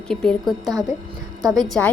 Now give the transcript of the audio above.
বের করতে হবে। তবে যাই।